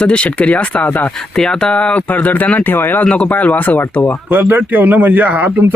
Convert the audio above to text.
ते शेतकरी असतात आता ते आता फरदड त्यांना ठेवायलाच नको पाहिजे असं वाटतं बा. फरदड ठेवणं म्हणजे हा तुमचा.